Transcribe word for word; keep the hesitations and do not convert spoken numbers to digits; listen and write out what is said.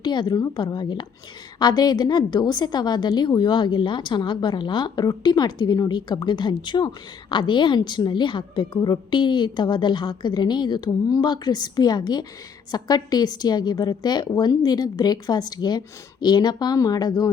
ಆದ್ರೂ ಪರವಾಗಿಲ್ಲ. ಆದರೆ ಇದನ್ನು ದೋಸೆ ತವಾದಲ್ಲಿ ಹುಯ್ಯೋ ಹಾಗಿಲ್ಲ, ಚೆನ್ನಾಗಿ ಬರಲ್ಲ. ರೊಟ್ಟಿ ಮಾಡ್ತೀವಿ ನೋಡಿ ಕಬ್ಬಿಣದ ಹಂಚು, ಅದೇ ಹಂಚಿನಲ್ಲಿ ಹಾಕಬೇಕು. ರೊಟ್ಟಿ ತವಾದಲ್ಲಿ ಹಾಕಿದ್ರೇ ಇದು ತುಂಬ ಕ್ರಿಸ್ಪಿಯಾಗಿ ಸಖತ್ ಟೇಸ್ಟಿಯಾಗಿ ಬರುತ್ತೆ. ಒಂದು ದಿನದ ಬ್ರೇಕ್ಫಾಸ್ಟ್ಗೆ ಏನಪ್ಪ ಮಾಡೋದು.